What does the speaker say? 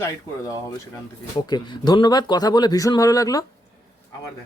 Guide করে দেওয়া হবে সেখান থেকে। ওকে, ধন্যবাদ, কথা বলে ভীষণ ভালো লাগলো। আবার দেখা।